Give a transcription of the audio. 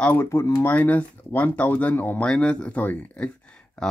I would put minus 1000 or minus, sorry, X,